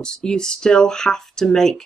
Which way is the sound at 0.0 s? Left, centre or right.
Centre.